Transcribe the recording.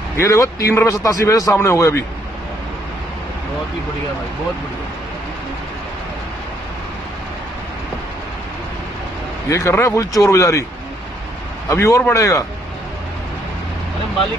ये देखो 3 रुपए 87 पैसे सामने हो गए अभी। बहुत ही बढ़िया भाई, बहुत बढ़िया। ये कर रहे हैं फुल चोर बाजारी, अभी और बढ़ेगा। अरे मालिक।